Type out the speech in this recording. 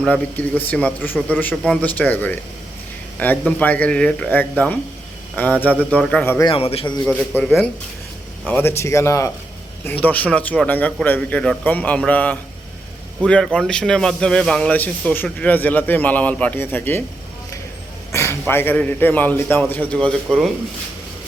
আমরা বিক্রি করছি মাত্র 1750 টাকা করে, একদম পাইকারি রেট, একদম। যাদের দরকার হবে আমাদের সাথে যোগাযোগ করবেন। আমাদের ঠিকানা দর্শনা চুয়াডাঙ্গা, ক্রয় বিক্রয়.com। আমরা কুরিয়ার কন্ডিশনের মাধ্যমে বাংলাদেশের 64টা জেলাতে মালামাল পাঠিয়ে থাকি। পাইকারি রেটে মাল নিতে আমাদের সাথে যোগাযোগ করুন।